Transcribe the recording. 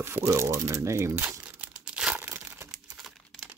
Foil on their names.